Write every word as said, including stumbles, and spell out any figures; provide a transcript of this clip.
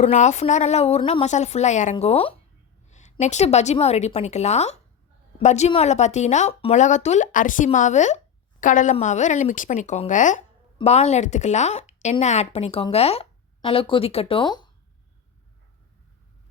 ஒரு half an hour நல்லா ஊறினா மசாலா ஃபுல்லாக இறங்கும். நெக்ஸ்ட்டு பஜ்ஜி மாவு ரெடி பண்ணிக்கலாம். பஜ்ஜி மாவில் பார்த்தீங்கன்னா மிளகாத்தூள், அரிசி மாவு, கடலை மாவு நல்லா மிக்ஸ் பண்ணிக்கோங்க. பானில் எடுத்துக்கலாம். எண்ணெய் ஆட் பண்ணிக்கோங்க. நல்லா கொதிக்கட்டும்.